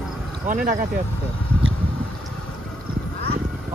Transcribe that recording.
অনেক ডাকাতি হচ্ছে।